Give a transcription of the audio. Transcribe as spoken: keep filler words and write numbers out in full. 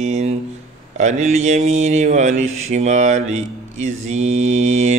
Anil യമീനി വഅനിശ്ശിമാലി ഇസീൻ.